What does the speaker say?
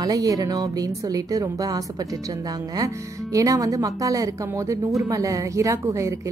மலை ஏறணும் அப்படின்னு சொல்லிட்டு ரொம்ப ஆசைப்பட்டுட்டு இருந்தாங்க. ஏன்னா வந்து மக்கால இருக்கும் போது நூர்மலை ஹிரா குகை இருக்கு.